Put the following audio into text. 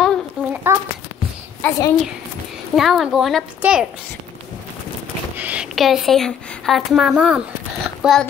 I mean up. As in, now I'm going upstairs. Gonna say hi to my mom. Well,